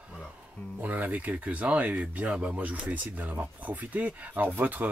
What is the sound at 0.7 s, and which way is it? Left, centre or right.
Speech, right.